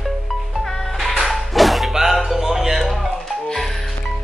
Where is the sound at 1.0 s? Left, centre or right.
Centre.